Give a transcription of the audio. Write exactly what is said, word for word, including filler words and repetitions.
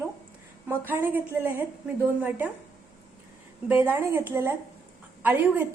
मखाणे घेतलेले आहेत मी दोन वाट्या, बेदाणे घेतलेले आहेत, अळीव घेतले.